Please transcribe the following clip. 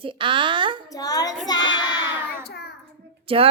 આ જળ.